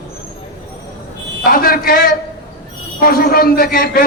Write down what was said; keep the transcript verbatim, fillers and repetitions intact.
তাদেরকে প্রশাসন থেকে বের।